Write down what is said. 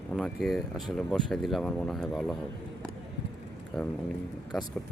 ওনাকে আসলে বসাই দিলে আমার মনে হয় ভালো হবে, কারণ উনি কাজ করতে।